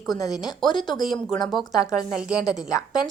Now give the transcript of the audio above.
ക്കുന്നതിന് ഒരു തുകയും ഗുണഭോക്താക്കൾ നൽകേണ്ടതില്ല.